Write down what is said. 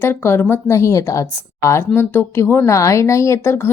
तर करमत नाही येत आज. पार्थ म्हणतो की हो ना, आई नाही आहे तर घर.